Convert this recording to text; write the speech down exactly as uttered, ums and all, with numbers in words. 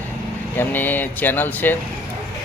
એમની ચેનલ છે.